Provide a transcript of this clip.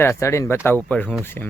ચડીને બતાવ ઉપર શું છે.